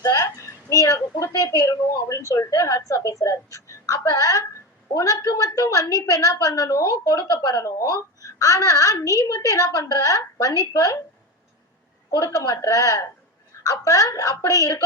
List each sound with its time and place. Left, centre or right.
0.0 s a sound: left
1.5 s a woman's voice: left
12.2 s a child's voice: left